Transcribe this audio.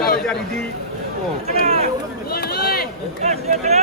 4000.